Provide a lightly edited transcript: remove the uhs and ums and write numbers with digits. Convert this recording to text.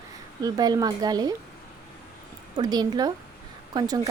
ఉల్లిపాయలు మగ్గాలి. ఇప్పుడు దీంట్లో కొంచెం.